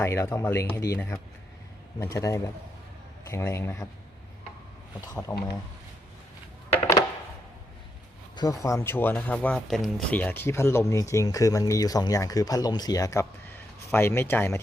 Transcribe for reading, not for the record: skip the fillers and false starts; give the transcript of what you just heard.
เราต้องมาเล็งให้ดีนะครับ มันจะได้แบบ แข็งแรงนะครับ เราถอดออกมา เพื่อความชัวร์นะครับว่าเป็นเสียที่พัดลมจริงๆ คือมันมีอยู่2อย่างคือพัดลมเสียกับ ไฟไม่จ่ายมา